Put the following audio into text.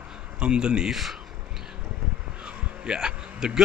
Underneath. Yeah, the